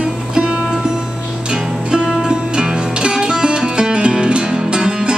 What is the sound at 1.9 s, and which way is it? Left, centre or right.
Music, centre.